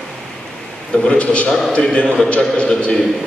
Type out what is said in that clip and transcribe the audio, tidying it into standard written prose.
Да връчваш акт, 3 дена да чакаш да ти